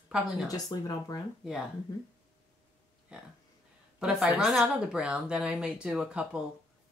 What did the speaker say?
Probably not. You just leave it all brown? Yeah. Mm-hmm. Yeah. But if I run out of the brown, then I might do a couple.